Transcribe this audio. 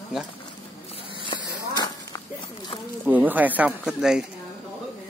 Đó. Vừa mới khoan xong cách đây.